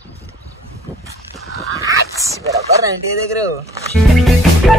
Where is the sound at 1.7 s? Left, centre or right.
Centre.